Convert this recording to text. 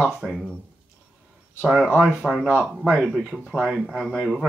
Nothing. So I phoned up, made a big complaint, and they were very